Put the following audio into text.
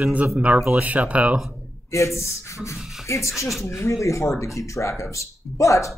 Of Marvelous Chapeau. It's just really hard to keep track of. But